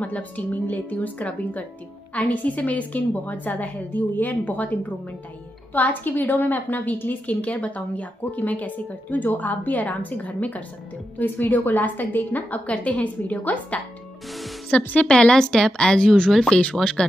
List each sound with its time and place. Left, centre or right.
0.0 s a woman's voice: left
15.0 s speech: centre